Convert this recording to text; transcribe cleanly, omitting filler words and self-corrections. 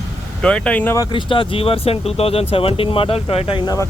Toyota Innova Crysta G version, 2017 model Toyota Innova.